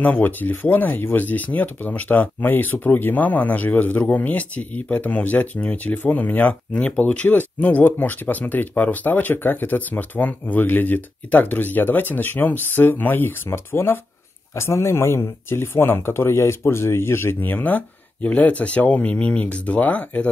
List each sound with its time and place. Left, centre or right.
0.0 s speech: left